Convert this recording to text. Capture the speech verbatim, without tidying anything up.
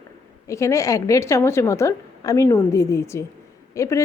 এখানে এক দেড় চামচের মতন আমি নুন দিয়ে দিয়েছি। এরপরে।